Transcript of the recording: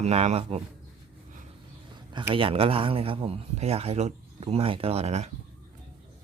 น้ำครับผม ถ้าขยันก็ล้างเลยครับผม ถ้าอยากให้รถดูใหม่ตลอดนะ